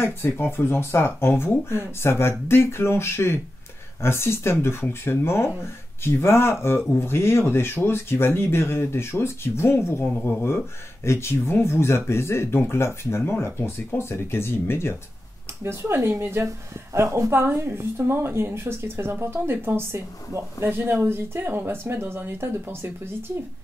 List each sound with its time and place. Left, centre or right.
0.0 s speech: left
15.6 s a woman's voice: right